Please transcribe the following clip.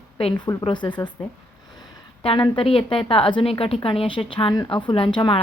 Painful process असते. त्यानंतर येता येता अजून एका ठिकाणी असे छान फुलांच्या माळा.